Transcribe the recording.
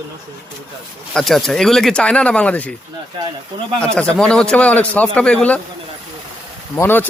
জন্য সুযোগ সুবিধা আছে। আচ্ছা আচ্ছা, এগুলো কি চায়না না বাংলাদেশি? না, চায়না কোনো বাংলা। আচ্ছা আচ্ছা, মনে হচ্ছে ভাই অনেক সফট হবে এগুলো, মনে হচ্ছে।